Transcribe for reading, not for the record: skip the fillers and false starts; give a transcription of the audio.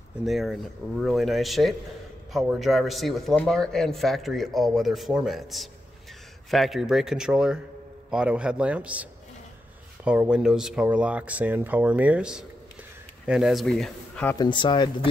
And they are in really nice shape. Power driver seat with lumbar and factory all-weather floor mats. Factory brake controller, auto headlamps, power windows, power locks, and power mirrors. And as we hop inside the